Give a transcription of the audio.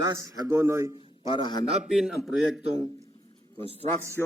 Hagonoy para hanapin ang proyektong construction.